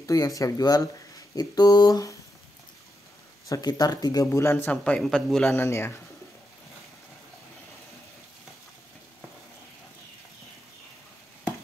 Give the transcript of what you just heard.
Itu yang siap jual itu sekitar 3 bulan sampai 4 bulanan ya.